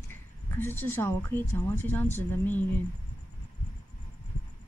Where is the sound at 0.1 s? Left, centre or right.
Centre.